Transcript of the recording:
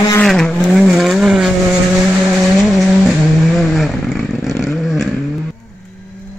(no speech)